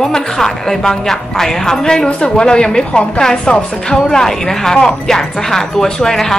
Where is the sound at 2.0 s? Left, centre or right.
Left.